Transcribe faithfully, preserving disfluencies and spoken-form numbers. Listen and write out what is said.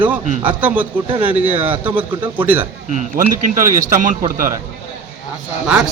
ಹತ್ತೊಂಬತ್ತು ಕುಂಟೆ ನನಗೆ ಹತ್ತೊಂಬತ್ತು ಕ್ವಿಂಟಲ್ ಕೊಟ್ಟಿದ್ದಾರೆ. ಹ್ಮ್ ಒಂದು ಕ್ವಿಂಟಲ್ಗೆ ಎಷ್ಟು ಅಮೌಂಟ್ ಕೊಡ್ತಾರೆ? ನಾಲ್ಕು.